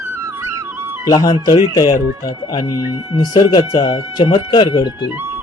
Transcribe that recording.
लहान तळी तयार होतात आणि निसर्गाचा चमत्कार घडतो.